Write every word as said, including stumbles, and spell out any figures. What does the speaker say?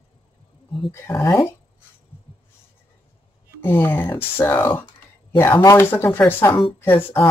Okay. And so, yeah, I'm always looking for something 'cause, um,